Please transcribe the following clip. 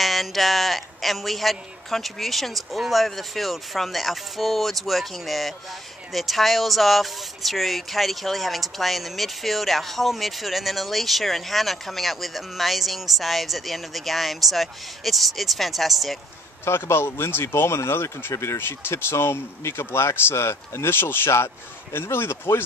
And we had contributions all over the field, from our forwards working their tails off, through Katie Kelly having to play in the midfield, our whole midfield, and then Alicia and Hannah coming up with amazing saves at the end of the game. So it's fantastic. Talk about Lindsay Bowman, another contributor. She tips home Mika Black's initial shot, and really the poise.